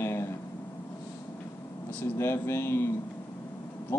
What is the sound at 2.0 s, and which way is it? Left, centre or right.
Speech, left.